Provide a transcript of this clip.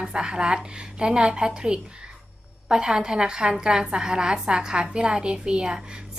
สหรัฐ และนายแพทริก ประธานธนาคารกลางสหรัฐ สาขาฟิลาเดลเฟีย